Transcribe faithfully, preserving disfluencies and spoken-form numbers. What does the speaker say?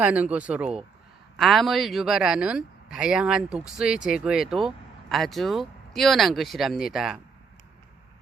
하는 것으로 암을 유발하는 다양한 독소의 제거에도 아주 뛰어난 것이랍니다.